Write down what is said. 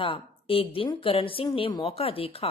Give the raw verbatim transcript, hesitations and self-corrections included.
एक दिन करण सिंह ने मौका देखा।